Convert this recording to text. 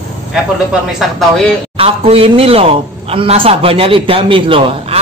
Perlu pemirsa ketahui, aku ini loh nasabahnya Lidamis loh.